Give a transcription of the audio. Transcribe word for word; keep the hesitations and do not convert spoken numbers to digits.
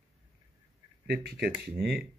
Les Picatinny.